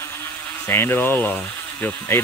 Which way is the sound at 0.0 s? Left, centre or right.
Centre.